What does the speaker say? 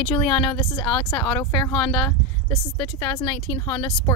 Hey Juliano, this is Alex at AutoFair Honda. This is the 2019 Honda Sport.